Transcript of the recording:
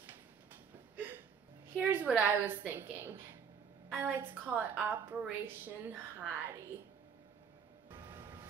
Here's what I was thinking. I like to call it Operation Hottie.